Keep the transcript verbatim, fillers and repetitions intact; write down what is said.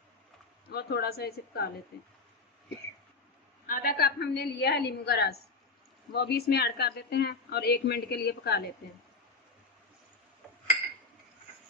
और थोड़ा सा इसे पका लेते हैं। आधा कप हमने लिया है लीमू का रस, वो भी इसमें ऐड कर देते हैं और एक मिनट के लिए पका लेते हैं।